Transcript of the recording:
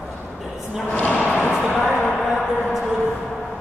It's never it's the guys are right there until.